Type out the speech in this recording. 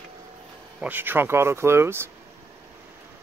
Watch the trunk auto close.